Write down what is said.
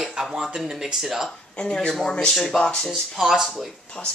I want them to mix it up. And there's more mystery boxes. Possibly.